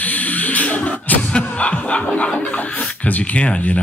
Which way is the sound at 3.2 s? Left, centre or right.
Left.